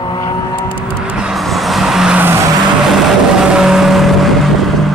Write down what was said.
(no speech)